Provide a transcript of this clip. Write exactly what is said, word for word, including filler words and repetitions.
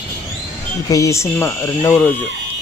ఇక ఈ సినిమా రెండవ రోజు.